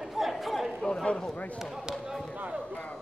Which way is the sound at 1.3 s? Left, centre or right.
Left.